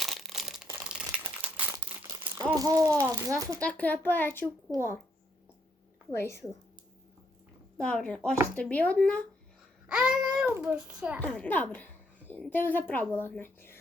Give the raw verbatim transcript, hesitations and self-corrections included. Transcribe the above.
Ого, в нас отаке печивко вийшло. Добре, ось тобі одна. А я не люблю ще. А, добре. Ти вже пробувала, значить.